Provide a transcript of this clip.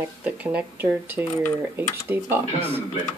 Connect the connector to your HD box.